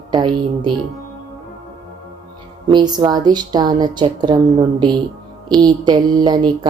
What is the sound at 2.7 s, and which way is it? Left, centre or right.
Music, centre.